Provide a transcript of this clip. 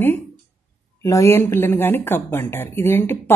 Lion పిల్లని కానీ కబ్ అంటారు. ఇదేంటి?